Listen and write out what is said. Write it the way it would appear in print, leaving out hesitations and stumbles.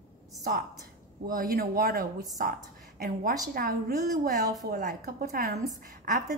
salt, well, you know, water with salt, and wash it out really well for like a couple times. After.